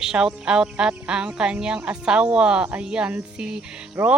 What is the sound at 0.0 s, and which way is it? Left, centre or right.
Speech, centre.